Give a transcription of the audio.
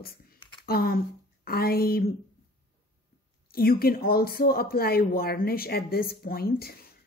You can also apply varnish at this point.